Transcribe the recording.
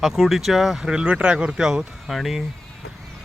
आकुर्डीच्या railway ट्रॅकवरती आहोत आणि.